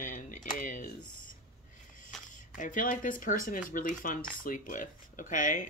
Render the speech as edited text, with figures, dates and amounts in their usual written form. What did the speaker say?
Is I feel like this person is really fun to sleep with, okay?